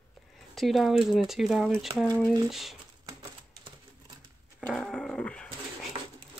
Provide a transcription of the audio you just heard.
$2 in a $2 challenge.